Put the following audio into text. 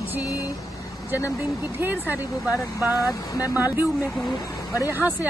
जी, जन्मदिन की ढेर सारी मुबारकबाद। मैं मालदीव में हूँ और यहाँ से।